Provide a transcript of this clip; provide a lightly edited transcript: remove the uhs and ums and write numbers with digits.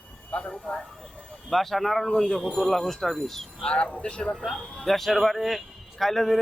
বাসা কোথায়? বাসা নারায়ণগঞ্জ, ফতুল্লা পোস্ট অফিস। আর আপনার দেশের বাসা? দেশের বাড়ি খাইলাদিন।